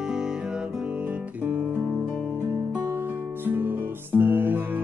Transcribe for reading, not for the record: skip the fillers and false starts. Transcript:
Avrotimos.